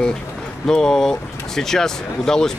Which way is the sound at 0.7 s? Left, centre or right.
Centre.